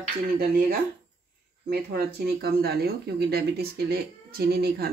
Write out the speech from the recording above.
चीनी डालिएगा, मैं थोड़ा चीनी कम डाली हूँ क्योंकि डायबिटीज़ के लिए चीनी नहीं खाना।